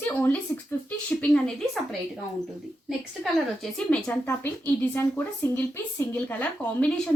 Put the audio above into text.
Only 650, shipping అనేది సపరేట్గా ఉంటుంది. నెక్స్ట్ కలర్ వచ్చేసి మెజంతా పింక్. ఈ డిజైన్ కూడా single piece, single colour combination.